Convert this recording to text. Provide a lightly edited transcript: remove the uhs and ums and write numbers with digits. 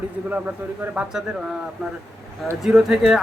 যেগুলো আমরা তৈরি করে বাচ্চাদের আপনার 0 থেকে।